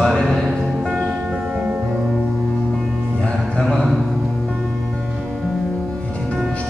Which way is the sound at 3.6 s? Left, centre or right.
Centre.